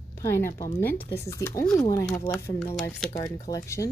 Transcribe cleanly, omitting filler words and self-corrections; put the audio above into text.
Pineapple Mint. This is the only one I have left from the Life's a Garden collection.